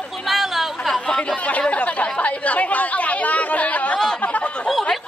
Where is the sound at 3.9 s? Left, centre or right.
Centre.